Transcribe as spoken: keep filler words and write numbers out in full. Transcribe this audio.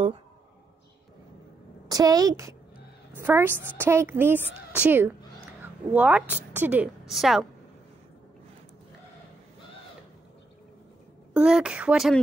Take first take these two. What to do? So look what I'm